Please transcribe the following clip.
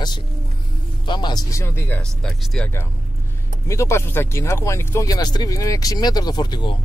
Θα μάθεις και εσύ να οδηγάς. Εντάξει, τι να κάνουμε. Μην το πας προς τα εκείνα, έχουμε ανοιχτό για να στρίβει, είναι 6 μέτρα το φορτηγό.